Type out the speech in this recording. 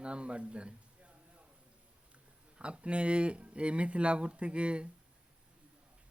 Number দেন। আপনি এই মিথিলাপুর থেকে।